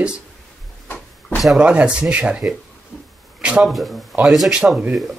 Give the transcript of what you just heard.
Cəbrail hədisinin şərhi. Kitabdır. Ayrıca kitabdır. Bir